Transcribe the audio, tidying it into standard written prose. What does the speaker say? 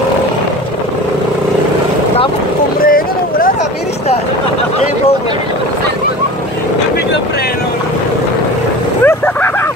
Tapos pumreno na, wala na, finish na. Game over. Yung biglang preno.